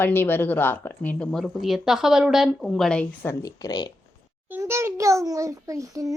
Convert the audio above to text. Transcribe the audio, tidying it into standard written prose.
பண்ணி வருகிறார்கள். மீண்டும் ஒரு புதிய தகவலுடன் உங்களை சந்திக்கிறேன். இந்த வீடியோ உங்களுக்கு பிடிச்சிருந்தா.